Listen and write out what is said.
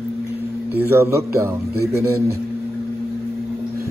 These are look downs. They've been in